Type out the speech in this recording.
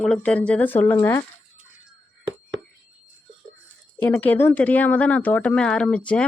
உங்களுக்கு தெரிஞ்சதை சொல்லுங்கள். எனக்கு எதுவும் தெரியாமல் தான் நான் தோட்டமே ஆரம்பித்தேன்.